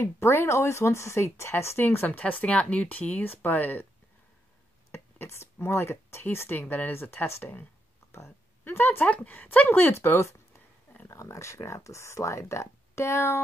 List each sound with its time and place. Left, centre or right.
0.0 s speech: left
2.1 s speech: left
4.9 s speech: left
8.1 s a sound: left
9.0 s speech: left